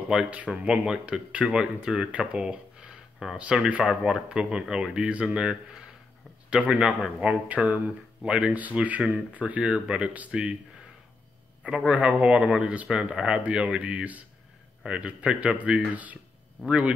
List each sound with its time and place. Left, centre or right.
0.1 s speech: centre
11.9 s speech: centre